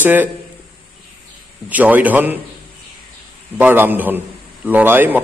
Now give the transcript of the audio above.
জয়ধন বা ৰামধন। লৰাই।